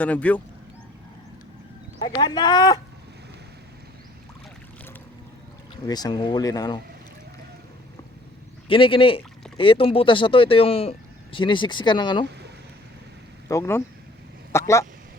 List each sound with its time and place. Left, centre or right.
0.0 s speech: centre
2.0 s speech: left
5.8 s speech: centre
8.6 s speech: left
13.5 s speech: centre